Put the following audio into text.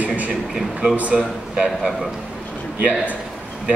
Relationship came closer than ever. Yet, they